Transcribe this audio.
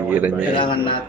Kailangan na.